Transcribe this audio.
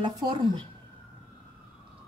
La forma.